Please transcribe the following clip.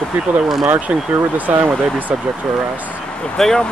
The people that were marching through with the sign, would they be subject to arrest? If they are